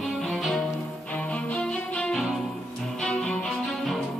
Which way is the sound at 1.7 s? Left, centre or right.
Left.